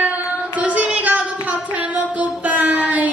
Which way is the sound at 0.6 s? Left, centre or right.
Right.